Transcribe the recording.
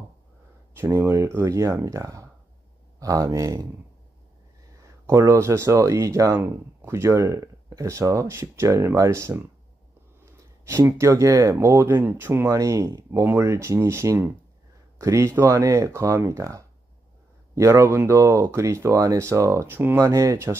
주님을 의지합니다. 아멘. 골로새서 2장 9절에서 10절 말씀. 신격의 모든 충만이 몸을 지니신 그리스도 안에 거합니다. 여러분도 그리스도 안에서 충만해졌.